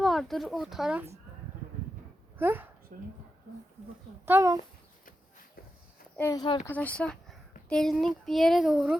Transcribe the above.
Vardır o taraf. Hı? Tamam. Evet arkadaşlar. Derinlik bir yere doğru.